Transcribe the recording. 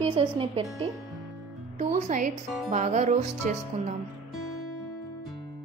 పీసెస్ని పెట్టి 2 సైడ్స్ బాగా రోస్ట్ చేసుకుందాం.